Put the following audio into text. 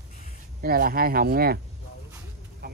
Cái này là hai hồng nha.